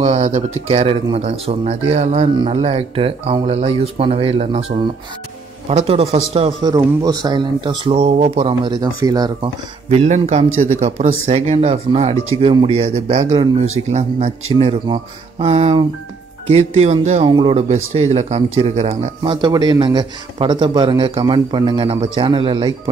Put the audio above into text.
அதை பற்றி கேர் எடுக்க மாட்டாங்க. ஸோ நதியாலாம் நல்ல ஆக்டர், அவங்களெல்லாம் யூஸ் பண்ணவே இல்லைன்னா சொல்லணும். படத்தோட ஃபஸ்ட் ஹாஃப் ரொம்ப சைலண்ட்டாக ஸ்லோவாக போகிற மாதிரி தான் ஃபீலாக இருக்கும். வில்லன் காமிச்சதுக்கப்புறம் செகண்ட் ஹாஃப்னால் அடிச்சிக்கவே முடியாது. பேக்ரவுண்ட் மியூசிக்லாம் நச்சுன்னு இருக்கும். கீர்த்தி வந்து அவங்களோட பெஸ்ட்டே இதில் காமிச்சிருக்கிறாங்க. மற்றபடி என்னங்க, படத்தை பாருங்கள், கமெண்ட் பண்ணுங்கள், நம்ம சேனலை லைக்.